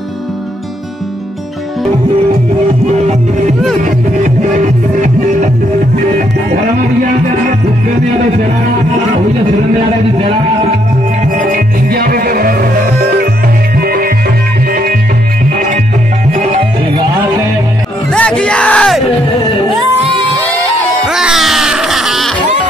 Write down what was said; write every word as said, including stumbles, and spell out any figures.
देखिए।